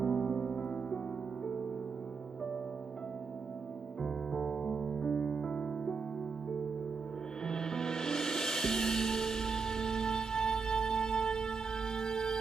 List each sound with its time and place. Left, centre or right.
0.0 s music: centre
4.0 s music: centre
7.4 s music: centre